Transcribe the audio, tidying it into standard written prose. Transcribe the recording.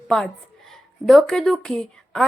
5. डोकेदुखी.